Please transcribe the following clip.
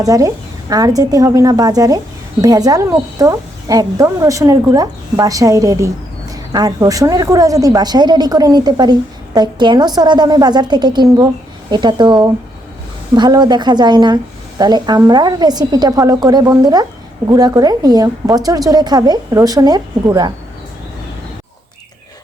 বাজারে আর যেতে হবে না বাজারে, ভেজাল মুক্ত একদম রসুনের গুঁড়া বাসায় রেডি। আর রসুনের গুঁড়া যদি বাসায় রেডি করে নিতে পারি, তাই কেন চড়া দামে বাজার থেকে কিনবো? এটা তো ভালো দেখা যায় না। তাহলে আমরা রেসিপিটা ফলো করে বন্ধুরা গুঁড়া করে নিয়ে বছর জুড়ে খাবে রসুনের গুঁড়া।